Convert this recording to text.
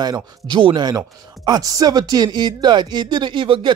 Junior, you know. At 17, he died. He didn't even get